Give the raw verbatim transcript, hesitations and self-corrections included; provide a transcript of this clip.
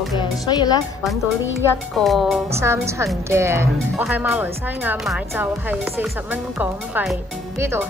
嘅，所以咧揾到呢一個三層嘅，我喺馬來西亞買就係四十蚊港幣，呢度。